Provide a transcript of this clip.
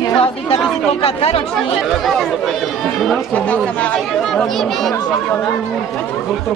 Klaudika, ty si koľkátka ročník?